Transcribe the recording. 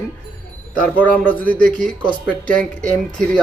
তারপর আমরা যদি দেখি কসপেট ট্যাঙ্ক M3।